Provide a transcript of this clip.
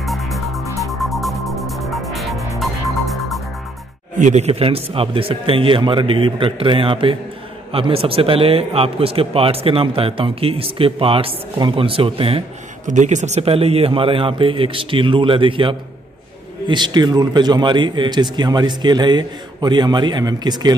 ये देखिए फ्रेंड्स, आप देख सकते हैं ये हमारा डिग्री प्रोटेक्टर है यहाँ पे। अब मैं सबसे पहले आपको इसके पार्ट्स के नाम बता देता हूँ कि इसके पार्ट्स कौन-कौन से होते हैं। तो देखिए सबसे पहले ये हमारा यहाँ पे एक स्टील रूल है। देखिए आप, इस स्टील रूल पे जो हमारी इंचेस की हमारी स्केल है ये, और ये हमारी mm की स्केल।